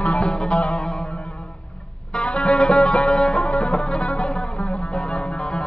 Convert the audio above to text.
(no speech)